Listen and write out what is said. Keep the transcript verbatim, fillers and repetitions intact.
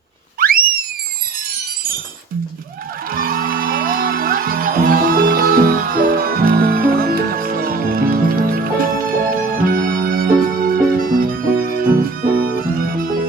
보라색 엽서.